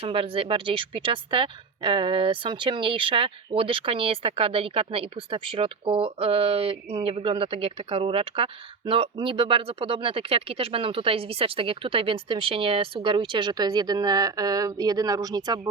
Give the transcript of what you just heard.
Są bardziej szpiczaste, są ciemniejsze, łodyżka nie jest taka delikatna i pusta w środku, nie wygląda tak jak taka rureczka. No niby bardzo podobne, te kwiatki też będą tutaj zwisać tak jak tutaj, więc tym się nie sugerujcie, że to jest jedyna różnica, bo